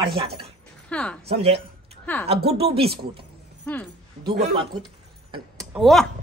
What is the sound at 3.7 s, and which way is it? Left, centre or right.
Speech, centre.